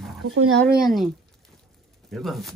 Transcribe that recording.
ここにあるやね。やば。